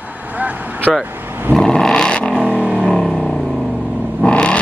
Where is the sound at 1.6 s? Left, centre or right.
Centre.